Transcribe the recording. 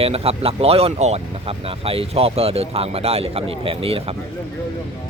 นะครับหลักร้อยอ่อนๆนะครับนะใครชอบก็เดินทางมาได้เลยครับนี่แผงนี้นะครับ เรื่องเยอะเรื่องน้อย